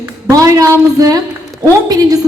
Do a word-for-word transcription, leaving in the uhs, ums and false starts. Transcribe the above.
Bayrağımızı on birinci.